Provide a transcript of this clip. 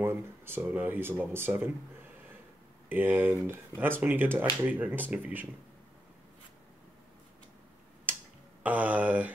1, so now he's a level 7. And that's when you get to activate your Instant Fusion.